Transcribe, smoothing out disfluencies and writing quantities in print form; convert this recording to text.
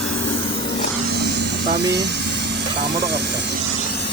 आता आम्ही टोमॅटो कापतो.